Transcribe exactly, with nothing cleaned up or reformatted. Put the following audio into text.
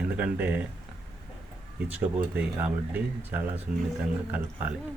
ఎందుకంటే ఇచ్చుకపోతాయి కాబట్టి చాలా సున్నితంగా కలపాలి.